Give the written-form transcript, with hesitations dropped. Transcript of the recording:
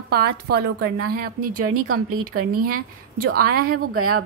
Path follow करना है, अपनी जर्नी कंप्लीट करनी है। जो आया है वो गया।